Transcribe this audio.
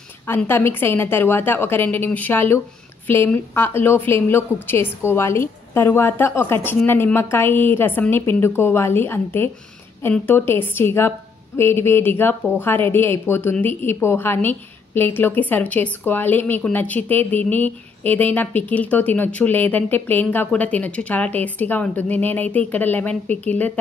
అంతా మిక్స్ అయిన తర్వాత ఒక 2 నిమిషాలు లో ఫ్లేమ్లో కుక్ చేసుకోవాలి. తరువాత ఒక చిన్న నిమ్మకాయ రసంని పిండుకోవాలి. అంతే, ఎంతో టేస్టీగా వేడివేడిగా పోహా రెడీ అయిపోతుంది. ఈ పోహాని ప్లేట్లోకి సర్వ్ చేసుకోవాలి. మీకు నచ్చితే దీన్ని ఏదైనా పికిల్తో తినొచ్చు, లేదంటే ప్లెయిన్గా కూడా తినొచ్చు. చాలా టేస్టీగా ఉంటుంది. నేనైతే ఇక్కడ లెమన్ పికిల్.